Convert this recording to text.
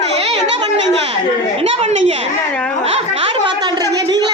ஏன் என்ன பண்ணீங்க? என்ன பண்ணீங்க? யாரு பார்த்தான்றீங்க? நீங்களே.